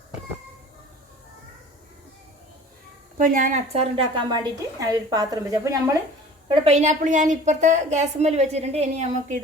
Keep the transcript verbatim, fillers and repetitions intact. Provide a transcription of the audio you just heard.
അപ്പോൾ ഞാൻ അച്ചാറുണ്ടാക്കാൻ വേണ്ടിയിട്ട് ഞാനൊരു പാത്രം വെച്ചു. അപ്പോൾ നമ്മൾ ഇവിടെ പൈനാപ്പിൾ ഞാൻ ഇപ്പുറത്തെ ഗ്യാസുമ്മൽ വെച്ചിട്ടുണ്ട്. ഇനി നമുക്കിത്.